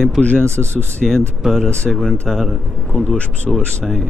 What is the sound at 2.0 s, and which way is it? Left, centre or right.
Speech, centre.